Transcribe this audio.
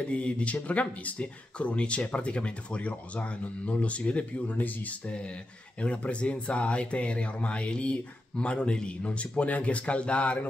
Di centrocampisti, Krunic è praticamente fuori rosa, non lo si vede più, non esiste, è una presenza eterea ormai, è lì, ma non è lì, non si può neanche scaldare.